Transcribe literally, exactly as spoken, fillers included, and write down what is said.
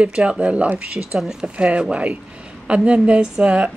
Lived out their life, she's done it the fair way. And then there's uh,